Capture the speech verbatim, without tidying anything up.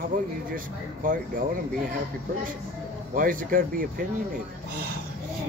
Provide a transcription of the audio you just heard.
How about you just quiet down and be a happy person? Why is it gotta be opinionated?